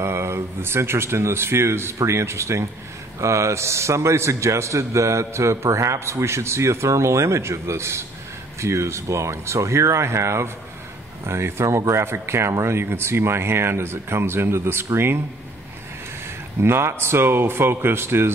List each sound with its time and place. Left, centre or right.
0.0 s a man's voice: right
16.6 s speech: right